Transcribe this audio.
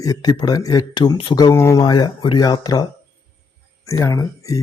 എത്തിപ്പെടാൻ ഏറ്റവും സുഗമമായ ഒരു യാത്രയാണ് ഈ.